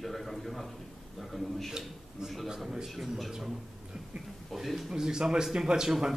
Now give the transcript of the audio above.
Campionatului, dacă nu mă înșel. Nu știu dacă mai schimbat ceva. Poftim? Nu zic, s-a mai schimbat ceva.